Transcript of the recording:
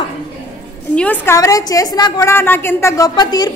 News coverage చేసినా కూడా నాకు ఇంత గొప్ప తీర్పు.